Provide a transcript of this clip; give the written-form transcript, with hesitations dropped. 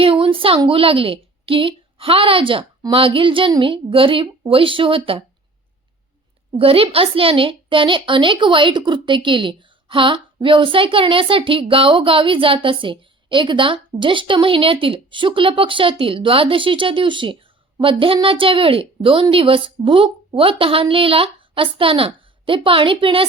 घेऊन सांगू लागले की हा राजा मागील जन्मी गरीब वैश्य होता. गरीब असल्याने त्याने अनेक वाईट कृत्य केली. हा व्यवसाय करण्यासाठी गावोगावी जात असे. एकदा ज्येष्ठ महिन्यातील शुक्ल पक्षातील द्वादशीच्या दिवशी मध्यान्हाच्या वेळी 2 दिवस भूक व तहानलेला असताना ते पाणी पिण्यास.